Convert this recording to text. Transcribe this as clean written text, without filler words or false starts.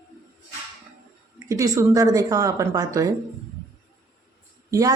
किती सुंदर देखावा आपण पाहतोय. या.